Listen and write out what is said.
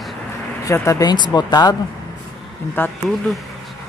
Já tá bem desbotado. Pintar tudo.